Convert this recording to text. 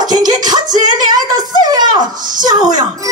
轻轻读一个尔，伊就死啊！啥货啊？